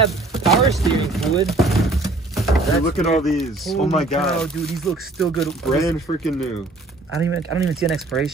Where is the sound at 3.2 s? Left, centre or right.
Centre.